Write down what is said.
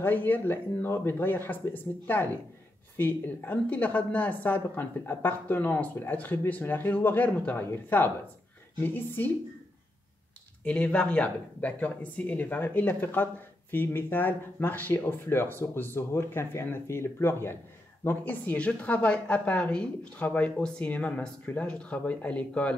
متغير لأنه بيتغير حسب الاسم التالي. في الأمثلة اللي أخذناها سابقا في ال appartenance وال attribution الأخير هو غير متغير، ثابت. Mais ici il est variable, d'accord؟ Ici il est variable، إلا فقط في مثال marché aux fleurs، سوق الزهور، كان في عندنا في ال pluriel. Donc ici, je travaille à Paris, je travaille au cinéma masculin, je travaille à l'école.